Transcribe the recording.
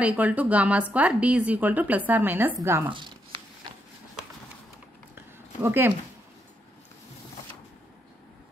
Equal to gamma square, d is equal to plus or minus gamma. Okay.